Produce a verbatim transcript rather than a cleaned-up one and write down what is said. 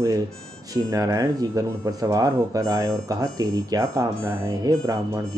हुए श्री नारायण जी गरुड़ पर सवार होकर आए और कहा, तेरी क्या कामना है हे ब्राह्मण?